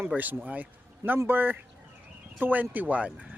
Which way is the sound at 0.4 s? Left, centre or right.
Right.